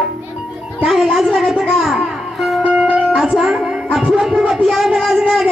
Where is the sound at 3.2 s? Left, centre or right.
Centre.